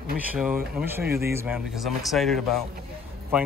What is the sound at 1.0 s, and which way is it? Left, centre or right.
Speech, right.